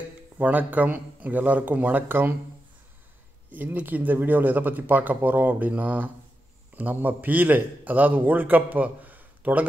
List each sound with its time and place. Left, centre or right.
0.4 s a man's voice: right
3.5 s a man's voice: right